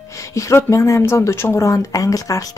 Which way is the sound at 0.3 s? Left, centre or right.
Left.